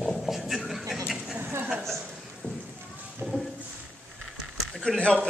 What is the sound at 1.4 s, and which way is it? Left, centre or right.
Chuckle, right.